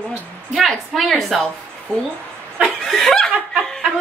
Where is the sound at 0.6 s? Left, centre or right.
Centre.